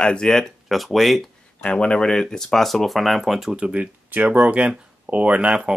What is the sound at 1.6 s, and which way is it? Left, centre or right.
Speech, centre.